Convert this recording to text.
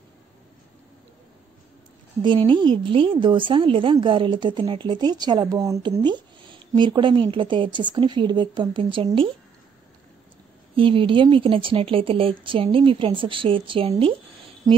దీనిని ఇడ్లీ, దోశ లేదా గారెలతో తిన్నట్లయితే చాలా బాగుంటుంది. మీరు కూడా మీ ఇంట్లో తయారు చేసుకుని ఫీడ్బ్యాక్ పంపించండి. ఈ వీడియో మీకు నచ్చినట్లయితే లైక్ చేయండి, మీ ఫ్రెండ్స్కి షేర్ చేయండి.